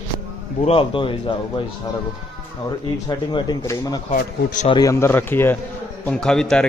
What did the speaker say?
बुरा हाल तो हो ही जाओ भाई सारा को। और ये सेटिंग वेटिंग करी मैंने, खाट खूट सारी अंदर रखी है, पंखा भी तैयार।